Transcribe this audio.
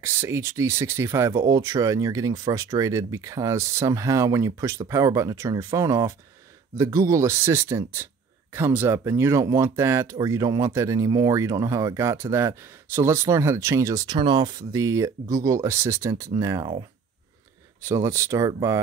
HD65 Ultra and you're getting frustrated because somehow when you push the power button to turn your phone off, the Google Assistant comes up and you don't want that, or you don't want that anymore. You don't know how it got to that. So let's learn how to change this. Turn off the Google Assistant now. So let's start by